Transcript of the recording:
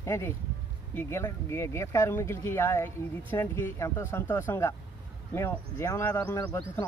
ఏంటి ఈ గీత కార్మికులకి ఇది ఇచ్చినందుకు ఎంతో సంతోషంగా మేము జీవనాధారం మీద బతుకుతున్నాం.